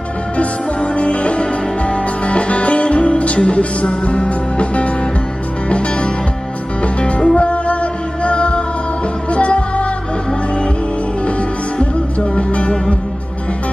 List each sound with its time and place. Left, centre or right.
0.4 s music: left
12.4 s music: left